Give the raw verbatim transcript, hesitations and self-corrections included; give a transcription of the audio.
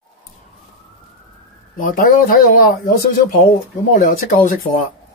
嗱，大家都睇到啦，有少少泡，咁我哋就即刻熄火啦。